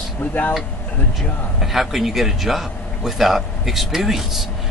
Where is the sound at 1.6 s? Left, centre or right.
Centre.